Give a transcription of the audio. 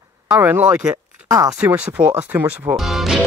Aaron, like it. Ah, that's too much support. That's too much support.